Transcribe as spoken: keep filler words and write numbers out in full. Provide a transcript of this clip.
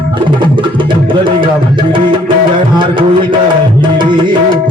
சுந்தரி கிராமத்திலே ஐயனார் கோயில் கடையிலே.